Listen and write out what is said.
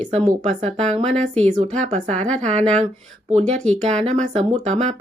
samupassataṃ manasi suddhapasādadhānaṃ puññādhikāramasamuttamapuññaṃ.